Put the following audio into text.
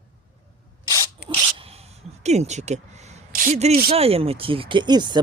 Кінчики. Підрізаємо тільки і все.